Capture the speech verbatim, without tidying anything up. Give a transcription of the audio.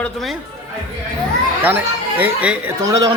তুমি? কারণ এই এই তোমরা যখন।